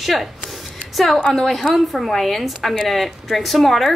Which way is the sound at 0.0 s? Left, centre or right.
Centre.